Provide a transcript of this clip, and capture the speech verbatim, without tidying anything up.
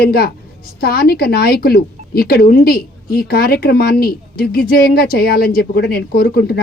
విధంగా స్థానిక నాయకులు ఇక్కడ ఉండి ఈ కార్యక్రమాన్ని దిగ్విజయంగా చేయాలని చెప్పి కూడా నేను కోరుకుంటున్నాను.